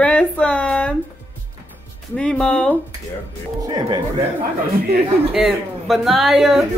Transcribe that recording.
Grandson, Nemo. Yeah. She ain't paying for that. I know she ain't. And Benaiah.